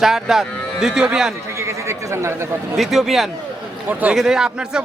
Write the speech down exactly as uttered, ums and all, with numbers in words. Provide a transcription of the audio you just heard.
চার দাঁত, দ্বিতীয় বিয়ান। দ্বিতীয় বিয়ান। দেখে দেখি আপনার চেয়ে।